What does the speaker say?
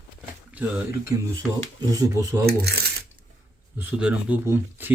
자, 이렇게 누수 보수하고 누수되는 부분.